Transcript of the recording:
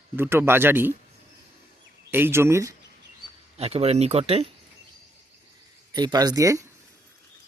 দুটো বাজারই এই জমির একেবারে নিকটে, এই পাশ দিয়ে।